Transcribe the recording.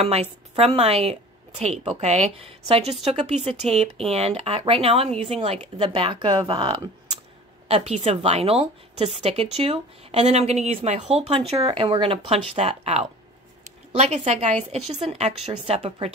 From my tape, okay? So I just took a piece of tape, and right now I'm using like the back of a piece of vinyl to stick it to, and then I'm going to use my hole puncher and we're going to punch that out. Like I said, guys, it's just an extra step of protection.